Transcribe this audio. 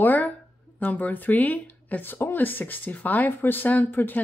Or number three, it's only 65%